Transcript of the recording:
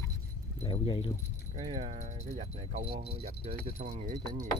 Lẹo dây luôn. Cái vạch này câu ngon hơn vạch cho sông An Nghĩa cho nhiều.